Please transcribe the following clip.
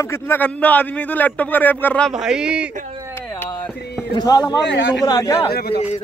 कितना गंदा आदमी तो लैपटॉप का रैप कर रहा भाई। विशाल हमारा मुंह घूम रहा क्या?